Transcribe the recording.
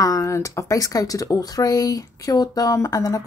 And I've base coated all three, cured them, and then I've